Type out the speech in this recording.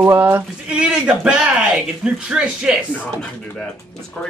He's eating the bag! It's nutritious! No, I'm not gonna do that. It's crazy.